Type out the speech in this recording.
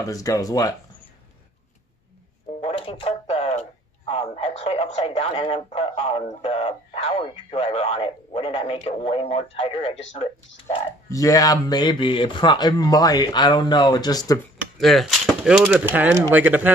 This goes. What? What if you put the Hexway upside down and then put the power driver on it? Wouldn't that make it way more tighter? I just noticed that. Yeah, maybe. It might. I don't know. It just it'll depend. Like, it depends.